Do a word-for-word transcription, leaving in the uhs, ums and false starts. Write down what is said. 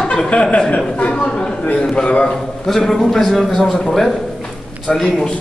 Sí, porque vienen para abajo. No se preocupen si no alcanzamos a correr, salimos.